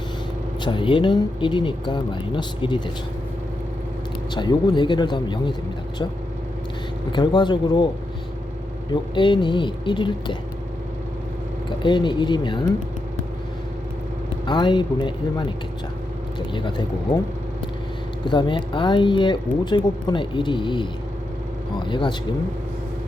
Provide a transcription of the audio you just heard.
자, 얘는 1이니까 마이너스 1이 되죠. 자, 요거 4개를 더하면 0이 됩니다. 그죠? 결과적으로 요 n이 1일 때, 그러니까 n이 1이면 i분의 1만 있겠죠. 그러니까 얘가 되고, 그 다음에 i의 5제곱분의 1이 얘가 지금